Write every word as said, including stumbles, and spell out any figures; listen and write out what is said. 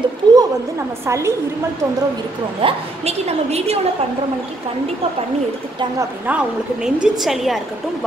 இந்த பூவை வந்து நம்ம சளி இருமல் தொந்தரவு இருக்கிறவங்க இன்றைக்கி நம்ம வீடியோவில் பண்ணுற மணிக்கு கண்டிப்பாக பண்ணி எடுத்துக்கிட்டாங்க அப்படின்னா அவங்களுக்கு நெஞ்சு சளியாக இருக்கட்டும்.